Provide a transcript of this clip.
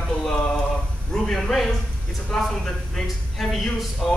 Ruby on Rails, it's a platform that makes heavy use of